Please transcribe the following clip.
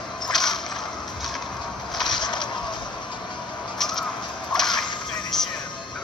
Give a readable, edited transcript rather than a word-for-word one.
Finish him.